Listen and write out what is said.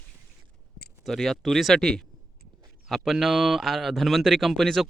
तर या तुरीसाठी आपण धन्वंतरी कंपनीचं.